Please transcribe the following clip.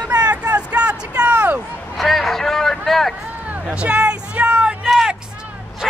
America's got to go! Chase, you're next! Chase, you're next!